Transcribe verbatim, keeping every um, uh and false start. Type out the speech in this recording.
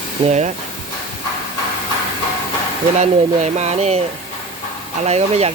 เหนื่อยแล้ว เวลาเหนื่อยเหนื่อยมานี่ อะไรก็ไม่อยาก